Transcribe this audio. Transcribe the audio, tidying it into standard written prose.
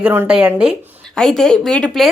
దగ్గర ఉంటాయండి. అయితే వీటి ప్లేస్.